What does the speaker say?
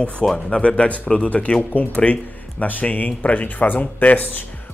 Conforme. Na verdade, esse produto aqui eu comprei na Shein para a gente fazer um teste.